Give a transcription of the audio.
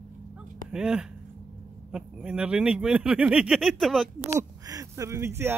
Ayan. May narinig, may narinig. Ay, tumakbo. Narinig si.